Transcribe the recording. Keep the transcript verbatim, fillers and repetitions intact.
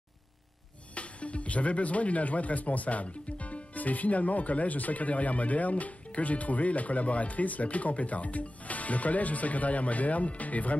J'avais besoin d'une adjointe responsable. C'est finalement au Collège de secrétariat moderne que j'ai trouvé la collaboratrice la plus compétente. Le Collège de secrétariat moderne est vraiment